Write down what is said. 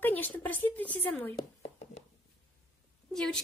Конечно, проследуйте за мной. Девочки.